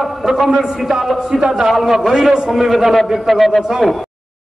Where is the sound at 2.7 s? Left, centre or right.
Centre.